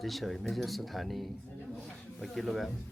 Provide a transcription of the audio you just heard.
เฉยๆไม่ใช่สถานี เมื่อกี้เราแวะ